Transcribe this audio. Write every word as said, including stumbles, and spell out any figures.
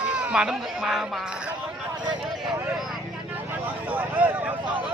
มาน้ำมามา